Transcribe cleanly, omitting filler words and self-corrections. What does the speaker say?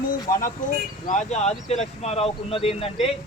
మనకు రాజా ఆదిత్య లక్ష్మారావుకు ఉన్నది ఏంటంటే.